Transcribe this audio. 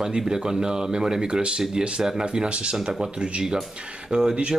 Espandibile con memoria micro SD esterna fino a 64 GB. Dicevo.